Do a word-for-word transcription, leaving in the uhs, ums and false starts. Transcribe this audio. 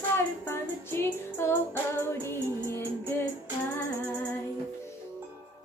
Hard to find the G O O D in good life.